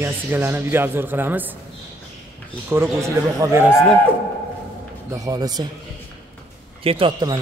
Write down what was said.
Sigirlarni video obzor qilamiz. Ko'rib o'zinglar baho berasizlar. Xudo xolasa. Ketyapti mana.